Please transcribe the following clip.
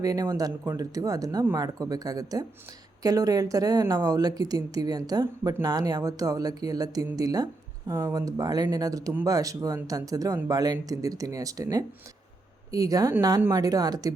ನಾವೇನೇ ಒಂದು ಅಂದ್ಕೊಂಡಿರ್ತೀವೋ ಅದನ್ನು ಮಾಡ್ಕೋಬೇಕಾಗತ್ತೆ. ಕೆಲವ್ರು ಹೇಳ್ತಾರೆ ನಾವು ಅವಲಕ್ಕಿ ತಿಂತೀವಿ ಅಂತ, ಬಟ್ ನಾನು ಯಾವತ್ತೂ ಅವಲಕ್ಕಿ ಎಲ್ಲ ತಿಂದಿಲ್ಲ. ಒಂದು ಬಾಳೆಹಣ್ಣು ಏನಾದರೂ ತುಂಬ ಹಸಿವು ಅಂತ ಅನ್ಸಿದ್ರೆ ಒಂದು ಬಾಳೆಹಣ್ಣು ತಿಂದಿರ್ತೀನಿ ಅಷ್ಟೇ. ಈಗ ನಾನು ಮಾಡಿರೋ ಆರತಿ.